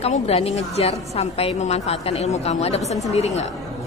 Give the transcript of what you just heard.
Kamu berani ngejar sampai memanfaatkan ilmu kamu. Ada pesan sendiri nggak?